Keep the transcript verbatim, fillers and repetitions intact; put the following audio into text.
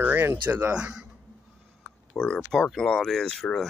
Into the where their parking lot is for the.